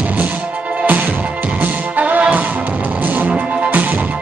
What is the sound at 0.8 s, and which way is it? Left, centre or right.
Music, right.